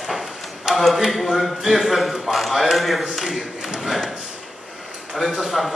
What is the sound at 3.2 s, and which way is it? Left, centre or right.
Speech, centre.